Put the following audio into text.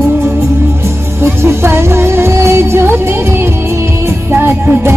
कुछ पल जो तेरे साथ।